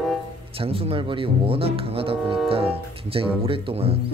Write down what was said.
장수말벌이 워낙 강하다 보니까 굉장히 오랫동안